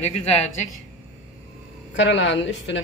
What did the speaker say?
Güzelcek karalahanın üstüne.